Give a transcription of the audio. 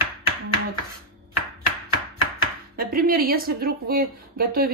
Вот. Например, если вдруг вы готовите